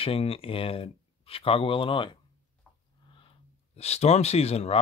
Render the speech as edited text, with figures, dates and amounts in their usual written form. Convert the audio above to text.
In Chicago, Illinois. Storm season,